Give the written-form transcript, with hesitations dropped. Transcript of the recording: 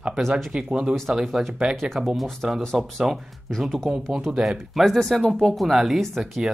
Apesar de que quando eu instalei Flatpak acabou mostrando essa opção junto com o ponto .deb. Mas descendo um pouco na lista, que